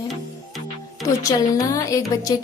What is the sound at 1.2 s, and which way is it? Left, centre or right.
Music, centre.